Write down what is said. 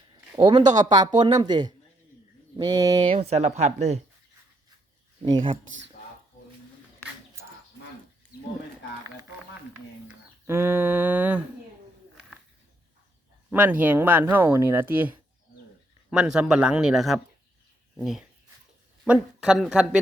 โอ้ มันต้องเอาปลาป่นนำติ แม่ สารพัดเลย นี่ครับ มันบ่แม่นกากแล้ว ก็มันแห้งล่ะ มันแห้งบ้านเฮานี่ล่ะติ มันสำปะหลังนี่แหละครับ นี่ มันคันเป็น